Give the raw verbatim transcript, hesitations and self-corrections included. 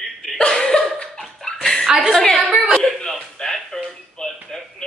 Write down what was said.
I just Okay. remember when Ended on bad terms, but definitely.